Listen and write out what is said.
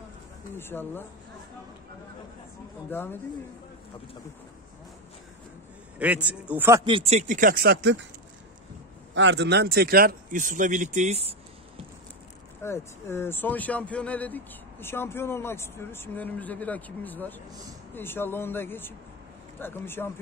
İnşallah. Ben devam edeyim mi? Tabii tabii. Evet, ufak bir teknik aksaklık. Ardından tekrar Yusuf'la birlikteyiz. Evet, son şampiyonu eledik. Şampiyon olmak istiyoruz. Şimdi önümüzde bir rakibimiz var. İnşallah onu da geçip takımı şampiyon.